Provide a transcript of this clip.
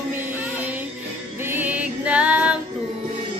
Umibig ng tunay.